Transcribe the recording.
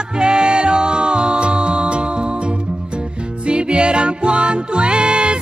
Si vieran cuánto es.